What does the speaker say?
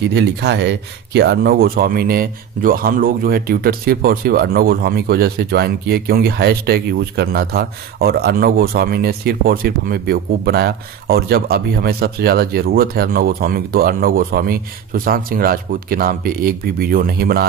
सीधे लिखा है कि अर्णब गोस्वामी ने जो हम लोग जो है ट्विटर सिर्फ और सिर्फ अर्णब गोस्वामी की वजह से ज्वाइन किए, क्योंकि हैशटैग यूज करना था, और अर्णब गोस्वामी ने सिर्फ और सिर्फ हमें बेवकूफ़ बनाया। और जब अभी हमें सबसे ज़्यादा ज़रूरत है अर्णब गोस्वामी की, तो अर्णब गोस्वामी सुशांत सिंह राजपूत के नाम पे एक भी वीडियो नहीं बना।